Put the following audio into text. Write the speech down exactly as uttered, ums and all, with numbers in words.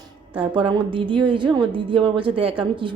তারপর আমার দিদিও এই যে আমার দিদি আবার বলছে দেখ আমি কি।